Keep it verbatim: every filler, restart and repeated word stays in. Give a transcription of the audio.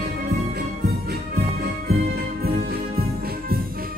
(no speech)